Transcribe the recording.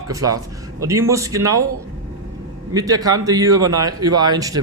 Abgeflacht. Und die muss genau mit der Kante hier übereinstimmen.